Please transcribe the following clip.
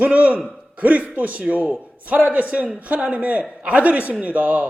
주는 그리스도시요 살아계신 하나님의 아들이십니다.